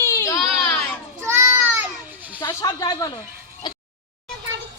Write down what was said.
জয়। জয়, সব জয় বলো।